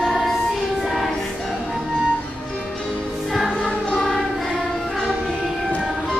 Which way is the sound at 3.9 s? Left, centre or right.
Centre.